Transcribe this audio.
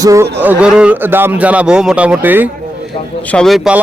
গরুর দাম জানাবো, মোটামুটি সবই পালা।